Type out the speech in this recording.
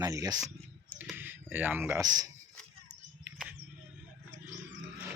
Nile গাছ, এই আম গাছ।